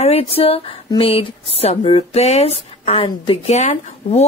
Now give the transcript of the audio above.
Narrator made some repairs and began.